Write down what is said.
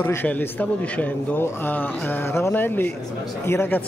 Torricelli, stavo dicendo a Ravanelli, i ragazzi.